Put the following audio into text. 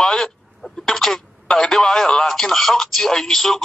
Waaye dhibkeeda ay dhibaaya, laakiin xogtii ay isoo.